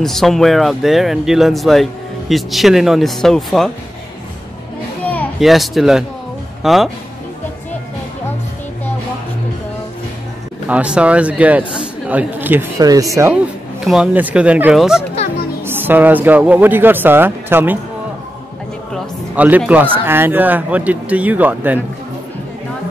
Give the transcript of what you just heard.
Somewhere out there, and Dylan's like, he's chilling on his sofa. Yeah. Yes, Dylan. Huh? You get it, Daddy. I'll stay there, watch the girls. Sarah's got a gift for herself. Come on, let's go then, girls. Sarah's got, what do you got, Sarah? Tell me. A lip gloss. A lip gloss. And what did you got then?